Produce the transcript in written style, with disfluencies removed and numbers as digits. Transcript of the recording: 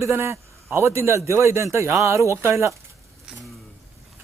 ಇದ್ದಾನೆ. ಅವತ್ತಿಂದ ಅಲ್ಲಿ ದೆವ್ವ ಇದೆ ಅಂತ ಯಾರು ಹೋಗ್ತಾ ಇಲ್ಲ.